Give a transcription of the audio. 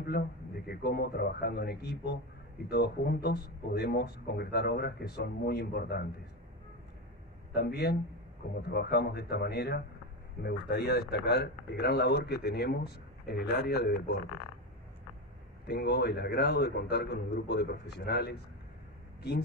De que cómo trabajando en equipo y todos juntos podemos concretar obras que son muy importantes. También, como trabajamos de esta manera, me gustaría destacar el gran labor que tenemos en el área de deportes. Tengo el agrado de contar con un grupo de profesionales, 15.